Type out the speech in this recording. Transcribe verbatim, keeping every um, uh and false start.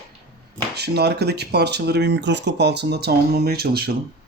Şimdi arkadaki parçaları bir mikroskop altında tamamlamaya çalışalım.